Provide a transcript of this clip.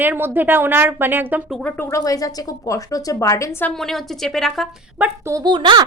মধ্যেটা ওনার মানে একদম টুকরো টুকরো হয়ে যাচ্ছে, খুব কষ্ট হচ্ছে, বার্ডেনসাম মনে হচ্ছে চেপে রাখা, বাট তবু না।